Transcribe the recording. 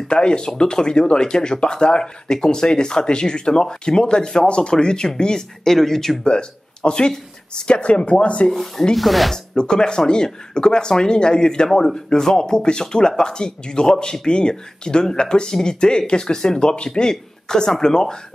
Détails sur d'autres vidéos dans lesquelles je partage des conseils, des stratégies justement qui montrent la différence entre le YouTube Biz et le YouTube Buzz. Ensuite, quatrième point, c'est l'e-commerce, le commerce en ligne. Le commerce en ligne a eu évidemment le vent en poupe et surtout la partie du dropshipping qui donne la possibilité. Qu'est-ce que c'est le dropshipping? Très simplement,